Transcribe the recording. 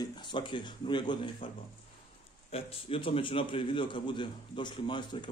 Svake druge godine ih farbam. Eto, i o tome ću napraviti video kad bude došli majstori, kad